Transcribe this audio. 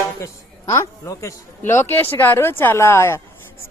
ఆ? లోకేష్. లోకేష్ గారు చాలా.